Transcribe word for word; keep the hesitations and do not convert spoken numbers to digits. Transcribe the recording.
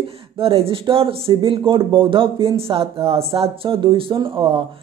The Registrar Civil Court Boudh pin ସାତ ସାତ ଛଅ ଦୁଇ ଶୂନ।